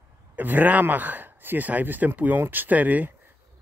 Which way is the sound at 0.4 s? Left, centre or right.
Right.